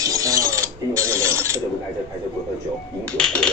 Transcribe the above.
那提醒观众朋友，喝酒不开车，开车不喝酒，饮酒过量。